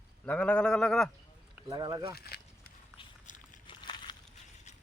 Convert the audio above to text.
লাগা লাগা লাগা লাগা। লাগা লাগা।